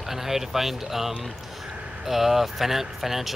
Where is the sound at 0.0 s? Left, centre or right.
Centre.